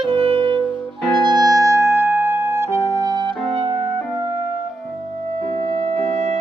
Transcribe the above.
(no speech)